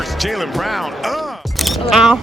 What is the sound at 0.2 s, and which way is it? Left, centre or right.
Speech, centre.